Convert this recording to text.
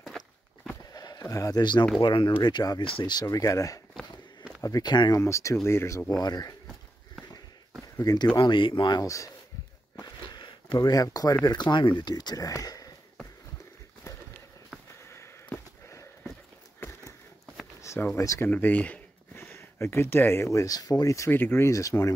There's no water on the ridge, obviously, so I'll be carrying almost 2 liters of water. We can do only 8 miles, but we have quite a bit of climbing to do today. So it's going to be a good day. It was 43 degrees this morning.